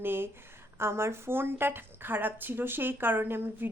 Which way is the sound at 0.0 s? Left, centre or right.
Right.